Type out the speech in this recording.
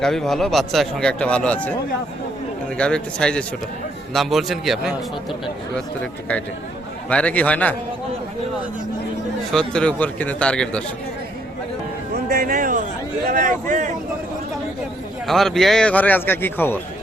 গাভি ভালো, বাচ্চা একসঙ্গে একটা ভালো আছে, কিন্তু গাভি একটু সাইজে ছোট। দাম বলছেন কি আপনি? 70। 70 একটু কাইটে। বাইরে কি হয় না? 70-এর উপর কিন্তু টার্গেট দর্শক। আমার বিয়ে ঘরে আজকে কি খবর?